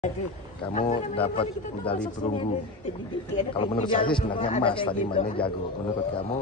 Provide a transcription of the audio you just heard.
Kamu dapat medali perunggu. Kalau menurut saya sih sebenarnya emas, tadi mainnya jago. Menurut kamu?